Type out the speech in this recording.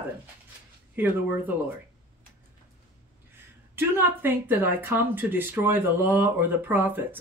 Hear the word of the Lord. Do not think that I come to destroy the law or the prophets.